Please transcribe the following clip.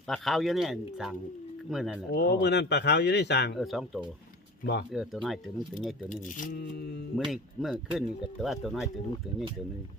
ปลาขาวอยู่เนี่ยสั่งเมื่อนั้นแหละ โอ้มื้อนั้นปลาขาวอยู่ในสาง เออสองตัว บ่ เออตัวน้อยตัวหนึงตัวใหญ่ตัวหนึง อืม มื้อนี้เมื่อคืนนี้ก็ตัวว่าตัวน้อยตัวหนึงตัวใหญ่ตัวหนึง